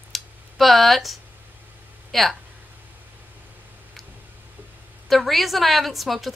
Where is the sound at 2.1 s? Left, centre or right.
Centre.